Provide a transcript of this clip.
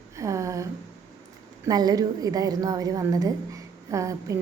നല്ലൊരു ഇതായിരുന്നു അവർ വന്നത്. പിന്നെ.